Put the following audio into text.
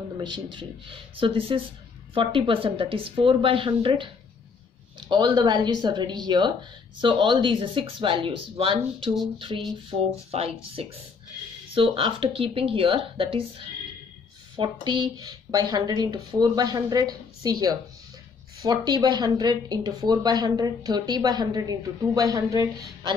On the machine 3. So this is 40%, that is 4 by 100. All the values are ready here. So all these are 6 values, 1, 2, 3, 4, 5, 6. So after keeping here, that is 40 by 100 into 4 by 100. See here, 40 by 100 into 4 by 100, 30 by 100 into 2 by 100, and